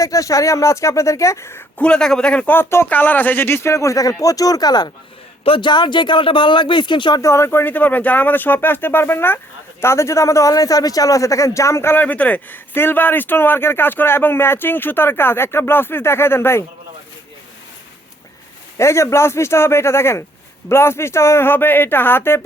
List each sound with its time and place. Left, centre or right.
0.0 s a man's voice: left
1.8 s a man's voice: centre
2.6 s a man's voice: left
5.5 s speech: left
7.2 s a man's voice: left
18.8 s a man's voice: left